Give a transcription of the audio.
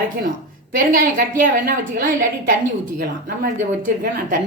அரைக்கணும். பெருங்காயம் கட்டியாக வேணால் வச்சுக்கலாம், இல்லாட்டி தண்ணி ஊற்றிக்கலாம். நம்ம இதை வச்சுருக்கேன், நான் தண்ணி.